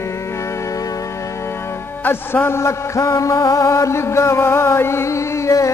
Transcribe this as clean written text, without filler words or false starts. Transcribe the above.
اساں لکھاں نال گوائی اے۔